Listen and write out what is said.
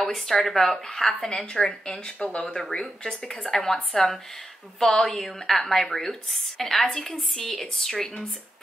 Always start about half an inch or an inch below the root just because I want some volume at my roots. And as you can see, it straightens